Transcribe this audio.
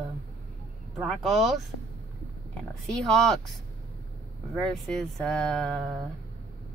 Broncos and the Seahawks versus.